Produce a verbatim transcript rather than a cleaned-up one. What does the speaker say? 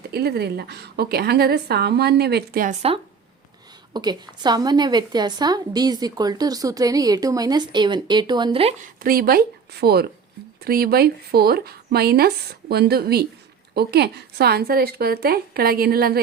ಇಲ್ಲದ್ರೆ ಇಲ್ಲ ಓಕೆ ಹಾಗಾದರೆ ಸಾಮಾನ್ಯ ವ್ಯತ್ಯಾಸ ಓಕೆ ಸಾಮಾನ್ಯ ವ್ಯತ್ಯಾಸ D is equal to ಸೂತ್ರ ಏನು A two minus A one A two ಅಂದರೆ three by four three by four minus ಒಂದು V okay so answer ಎಷ್ಟು ಬರುತ್ತೆ ಕೆಳಗೆ ಏನಿಲ್ಲ ಅಂದರೆ.